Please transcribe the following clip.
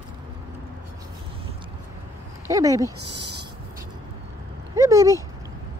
Here, baby. Here, baby.